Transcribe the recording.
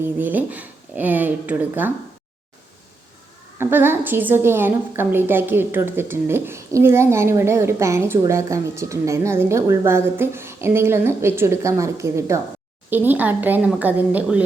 രീതിയിൽ ഇട്ടുകൊടുക്കാം. അപ്പോൾ ഇതാ ചീസൊക്കെ ഞാൻ കംപ്ലീറ്റ് ആക്കി ഇട്ട് കൊടുത്തിട്ടുണ്ട്. ഇനി ഇതാ ഞാനിവിടെ ഒരു പാന് ചൂടാക്കാൻ വെച്ചിട്ടുണ്ടായിരുന്നു. അതിന്റെ ഉൾഭാഗത്ത് എന്തെങ്കിലും ഒന്ന് വെച്ച് കൊടുക്കാൻ മറക്കരുത് കേട്ടോ. ഇനി ആ ട്രേ നമുക്കതിന്റെ ഉള്ളിൽ.